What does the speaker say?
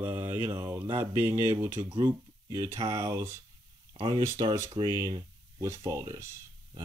You know, not being able to group your tiles on your start screen with folders.